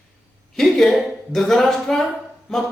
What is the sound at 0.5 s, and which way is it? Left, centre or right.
A man's voice, centre.